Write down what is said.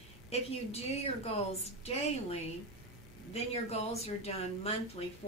If you do your goals daily, then your goals are done monthly.